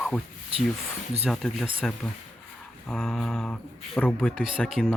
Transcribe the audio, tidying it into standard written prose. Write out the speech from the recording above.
Хотів взяти для себе, робити всякі.